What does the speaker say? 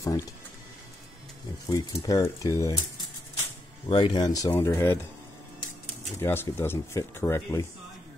If we compare it to the right hand cylinder head, the gasket doesn't fit correctly.